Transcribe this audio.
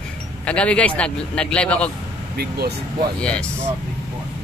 Kagabi guys, nag-live ako. Big Boss. Yes. Big Boss.